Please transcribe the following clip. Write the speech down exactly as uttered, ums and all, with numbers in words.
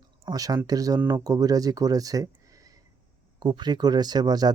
অশান্তির জন্য কবিরাজি করেছে, কুফরি করেছে বা।